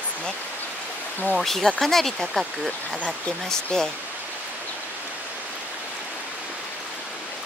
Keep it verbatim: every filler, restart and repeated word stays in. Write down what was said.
ね。もう日がかなり高く上がってまして。